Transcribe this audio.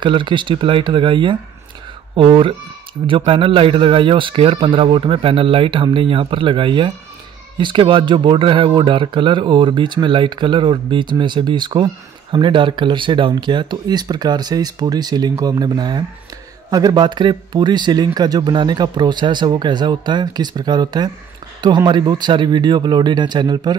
Colour की strip light लगाई है और जो पैनल लाइट लगाई है वो स्क्वायर 15 वोल्ट में पैनल लाइट हमने यहाँ पर लगाई है। इसके बाद जो बॉर्डर है वो डार्क कलर और बीच में लाइट कलर और बीच में से भी इसको हमने डार्क कलर से डाउन किया है। तो इस प्रकार से इस पूरी सीलिंग को हमने बनाया है। अगर बात करें पूरी सीलिंग का जो बनाने का प्रोसेस है वो कैसा होता है, किस प्रकार होता है, तो हमारी बहुत सारी वीडियो अपलोडेड है चैनल पर।